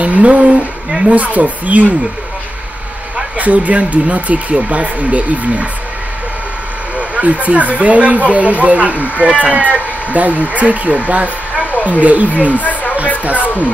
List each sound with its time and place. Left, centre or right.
0.0 s speech: right
3.3 s speech: right
7.0 s speech: right
11.5 s a sound: left
12.0 s speech: right
12.4 s speech: left